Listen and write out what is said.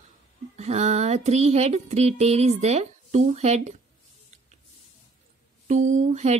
3 head, 3 tail is there, 2 head, 2 head.